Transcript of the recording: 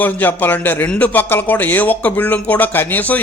చెప్పాలంటే రెండు పక్కల కూడా ఏ ఒక్క బిల్డింగ్ కూడా కనీసం